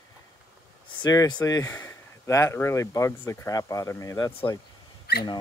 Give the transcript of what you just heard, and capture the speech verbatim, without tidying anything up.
Seriously, that really bugs the crap out of me. That's like, you know,